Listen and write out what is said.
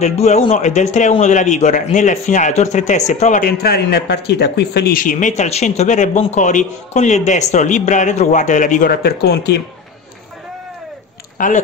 Del 2-1 e del 3-1 della Vigor. Nel finale Tor Tre Teste prova a rientrare in partita, qui Felici mette al centro per Boncori con il destro, libera la retroguardia della Vigor per Conti. Al